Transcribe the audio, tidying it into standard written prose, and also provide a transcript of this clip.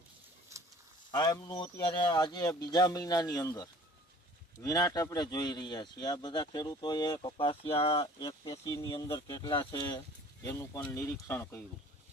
આ એમનું અત્યારે આજે બીજા મહિનાની અંદર વીણાટ આપણે જોઈ રહ્યા છીએ. આ બધા ખેડૂતોએ કપાસિયા એક પેશીની અંદર કેટલા છે એનું પણ નિરીક્ષણ કર્યું.